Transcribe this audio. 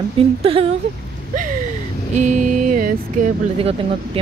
Pintado. Y es que, pues les digo, tengo tiempo.